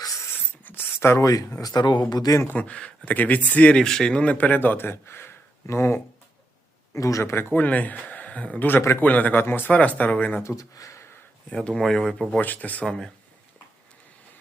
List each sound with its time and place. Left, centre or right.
0.6 s a sound: left
1.2 s speech: left
1.6 s speech: left
2.5 s speech: left
3.8 s speech: centre; by 6.0 s left
6.9 s speech: left
7.5 s speech: left
9.7 s speech: left
10.6 s a sound: left
11.5 s speech: centre
12.4 s speech: left